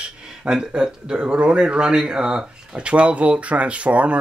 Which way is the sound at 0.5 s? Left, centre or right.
Centre.